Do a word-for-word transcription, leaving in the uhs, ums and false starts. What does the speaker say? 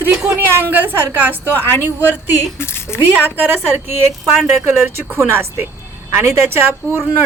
त्रिकोणी अँगल सारखा असतो आणि वरती व्ही आकारासारखी एक पांढऱ्या कलरची खूण असते आणि त्याच्या पूर्ण.